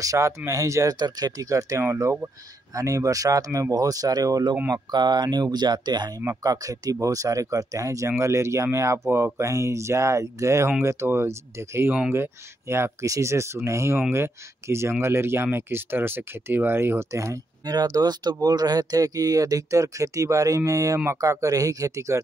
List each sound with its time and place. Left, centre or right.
0.0 s speech: right
0.9 s speech: right
4.9 s speech: right
6.4 s speech: right
13.0 s speech: right
17.6 s speech: right